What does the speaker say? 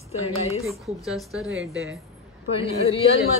आणि इथे खूप जास्त रेड आहे. पण रिअल.